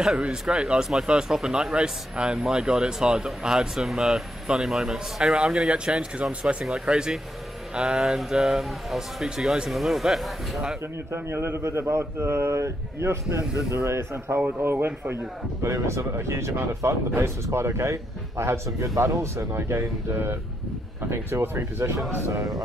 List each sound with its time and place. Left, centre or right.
0.0 s speech: centre
11.2 s speech: right
15.6 s speech: right